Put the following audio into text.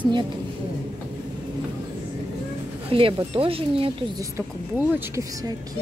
Нет. Хлеба тоже нету. Здесь только булочки всякие.